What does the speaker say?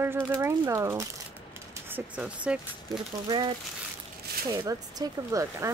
Colors of the rainbow. 606, beautiful red. Okay, let's take a look. And